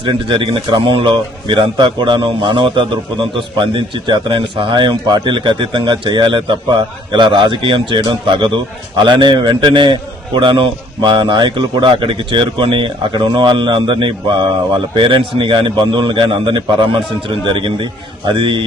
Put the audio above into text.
Accident జరిగిన క్రమంలో మీరంతా కూడాను మానవతా దృక్పథంతో స్పందించి చేతనైన సహాయం పార్టీలకు అతీతంగా చేయాలే తప్ప ఇలా రాజకీయం చేయడం తగదు. అలానే వెంటనే కూడాను మా నాయకులు కూడా అక్కడికి చేరుకొని అక్కడ ఉన్న వాళ్ళని అందరినీ, వాళ్ళ పేరెంట్స్ ని గాని బంధువులను గాని అందరినీ పరామర్శించడం జరిగింది. అది.